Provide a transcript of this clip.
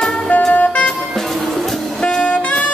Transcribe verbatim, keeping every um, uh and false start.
(no speech)